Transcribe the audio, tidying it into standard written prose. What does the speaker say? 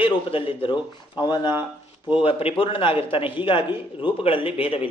ರೂಪದಲ್ಲಿದ್ದರೂ ಅವನ ಪರಿಪೂರ್ಣನಾಗಿರ್ತಾನೆ. ಹೀಗಾಗಿ ರೂಪಗಳಲ್ಲಿ ಭೇದವಿಲ್ಲ.